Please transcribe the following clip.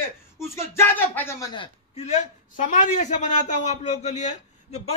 उसको ज्यादा फायदेमंद है। इसलिए सामान ही ऐसा बनाता हूँ आप लोगों के लिए जो।